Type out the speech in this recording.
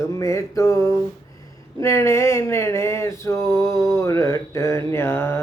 મેં તો નેણે નેણે સોરઠ.